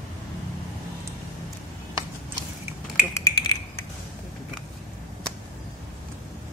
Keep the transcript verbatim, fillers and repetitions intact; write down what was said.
Duduk. Duduk.